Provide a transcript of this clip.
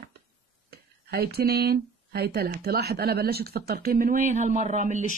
هاي 2، هاي 3. لاحظ أنا بلشت في الترقيم من وين هالمرة؟ من.